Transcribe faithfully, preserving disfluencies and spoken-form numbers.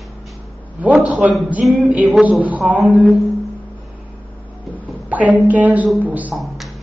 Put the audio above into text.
Votre dîme et vos offrandes prennent quinze pour cent.